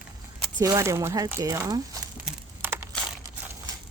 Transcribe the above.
재활용을 할게요.